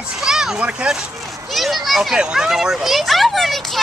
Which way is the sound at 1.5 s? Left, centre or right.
Centre.